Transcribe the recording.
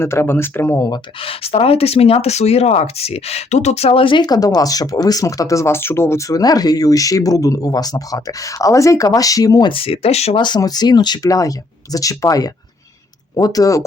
Не треба не спрямовувати. Старайтесь міняти свої реакції. Тут оця лазейка до вас, щоб висмоктати з вас чудову цю енергію і ще й бруду у вас напхати. А лазейка — ваші емоції, те, що вас емоційно чіпляє, зачіпає. От.